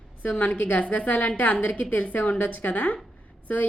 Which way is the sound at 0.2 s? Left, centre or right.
Left.